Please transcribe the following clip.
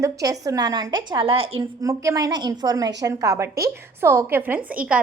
ఎందుకు చేస్తున్నాను అంటే చాలా ముఖ్యమైన ఇన్ఫర్మేషన్ కాబట్టి. So okay friends, ఇక.